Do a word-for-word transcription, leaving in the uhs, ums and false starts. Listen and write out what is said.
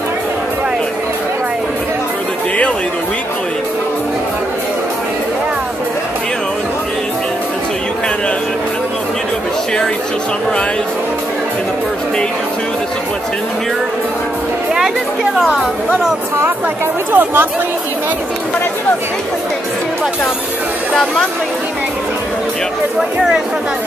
Right, right. For the daily, the weekly, Yeah. you know, and, and, and so you kind of, I don't know if you do it, but Sherry, she'll summarize in the first page or two, this is what's in here. Yeah, I just give a little talk. Like I, we do a monthly e-magazine, but I do those weekly things too. But the, the monthly e-magazine Yep. is what you're in from the